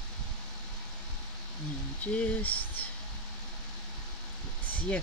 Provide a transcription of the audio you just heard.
And just, see a